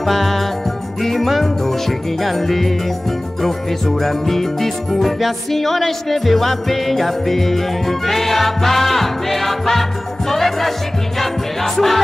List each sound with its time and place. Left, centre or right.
0.0 s music: centre